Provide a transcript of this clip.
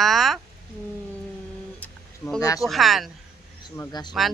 Pengukuhan. Semoga.